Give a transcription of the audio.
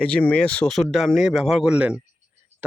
এই যে মেস ওষুধটা আপনি ব্যবহার করলেন।